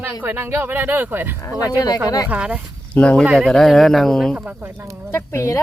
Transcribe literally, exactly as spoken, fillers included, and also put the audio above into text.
นั่งข่อยนั่งย่อไม่ได้เด้อข่อยนะเพราะว่าเจ็บหัวเข่าหัวขาได้ นั่งนี่ได้ก็ได้เออนั่ง คำว่าข่อยนั่ง จักปีแล้ว.